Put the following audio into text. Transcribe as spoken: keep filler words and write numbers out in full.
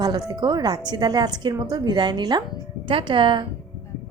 ভালো থেকো, রাখছি তাহলে আজকের মতো বিদায় নিলাম, টাটা।